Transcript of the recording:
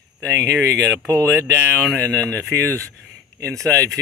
Thing here, you got to pull it down, and then the fuse, inside